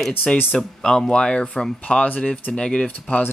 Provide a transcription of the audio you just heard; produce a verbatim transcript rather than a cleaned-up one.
It says to um, wire from positive to negative to positive.